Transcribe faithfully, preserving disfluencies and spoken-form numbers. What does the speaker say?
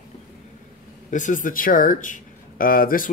This is the church. Uh, this